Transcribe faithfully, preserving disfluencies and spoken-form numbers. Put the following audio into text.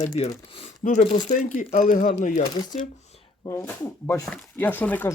Набір. Дуже простенький, але гарної якості. О, ну, бач, я що не кажу.